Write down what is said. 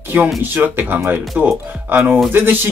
基本一緒だって考えると、全然